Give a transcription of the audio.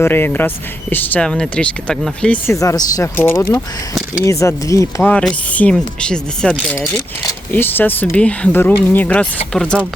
Якраз іще вони трішки так на флісі, зараз ще холодно. І за дві пари 7,69. І ще собі беру, мені якраз в спортзал.